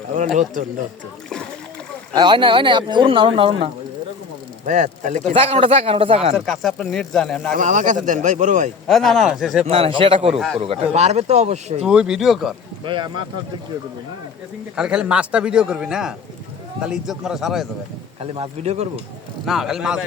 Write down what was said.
আমরা নতুন নতুন। হয় না, হয় না, আপনি উড়ুন না, উড়ুন না, উড়ুন না। ভাইয়া তাহলে কি জাগান ওটা, জাগান ওটা, জাগান। মাছের কাছে আপনার নেট জানে আপনি আগে। আমার কাছে দেন ভাই, বড় ভাই। হ্যাঁ, না না, সে না না, সেটা করুক, করুক এটা। পারবে তো অবশ্যই। তুই ভিডিও কর, খালি খালি মাছটা ভিডিও করবি না, তাহলে ইজ্জত মারা সারা হয়ে যাবে। খালি মাছ ভিডিও করবো? না, খালি মাছ।